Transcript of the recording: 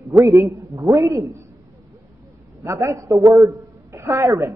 Greeting, greetings. Now that's the word chairein.